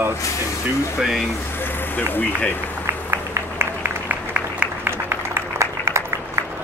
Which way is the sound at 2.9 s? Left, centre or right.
Right.